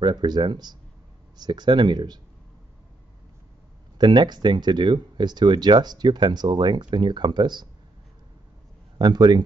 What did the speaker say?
represents 6 centimeters. The next thing to do is to adjust your pencil length in your compass. I'm putting